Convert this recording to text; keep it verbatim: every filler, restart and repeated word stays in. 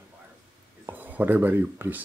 Whatever you please.